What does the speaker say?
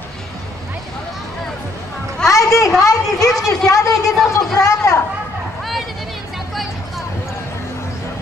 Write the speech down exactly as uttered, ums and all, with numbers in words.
Хайде, хайде, всички сядайте на софрата! Хайде да видим сега кой ще.